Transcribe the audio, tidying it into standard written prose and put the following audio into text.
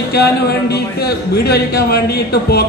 വലിക്കാൻ വേണ്ടിയിട്ട്, വീട് വലിക്കാൻ വേണ്ടിയിട്ട്.